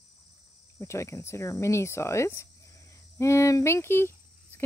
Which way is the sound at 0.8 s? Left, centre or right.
Left.